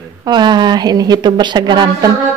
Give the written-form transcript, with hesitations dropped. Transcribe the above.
Wah, ini youtuber segeranteng.